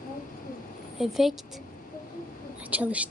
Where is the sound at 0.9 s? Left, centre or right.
Centre.